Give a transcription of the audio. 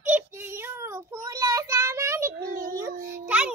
तितलियूं फूलों सा मैं निकली हूँ।